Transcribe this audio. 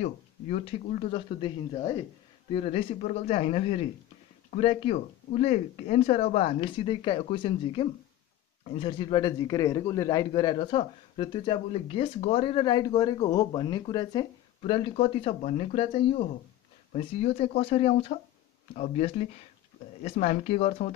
यो ठिक उल्टो जस्तो देखिन्छ है, त्यो रेसिप्रोकल चाहिँ होइन। फेरि कुरा के हो, उसले एन्सर अब हामीले सिधै क्वेसन झिक्यौँ, एन्सर सिटबाट झिकेर हेरेको उसले राइट गराएर छ र त्यो चाहिँ अब उसले गेस गरेर राइट गरेको हो भन्ने कुरा चाहिँ प्रोबाबिलिटी कति छ भन्ने कुरा चाहिँ यो हो। भनेपछि यो चाहिँ कसरी आउँछ? अभियसली यसमा हामी के गर्छौँ?